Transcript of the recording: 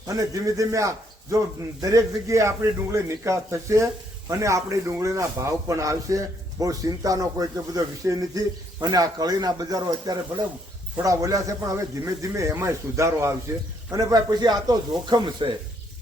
અને ધીમે ધીમે આ જો દરેક જગ્યાએ આપણી ડુંગળી નિકાસ થશે અને આપણી ડુંગળીના ભાવ પણ આવશે. બહુ ચિંતાનો કોઈ એટલો બધો વિષય નથી. અને આ કળીના બજારો અત્યારે ભલે થોડા ઓલ્યા છે, પણ હવે ધીમે ધીમે એમાંય સુધારો આવશે. અને ભાઈ, પછી આ તો જોખમ છે.